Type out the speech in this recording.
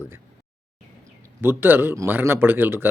புத்தர் மரணப்படுக்கையில் இருக்கார்.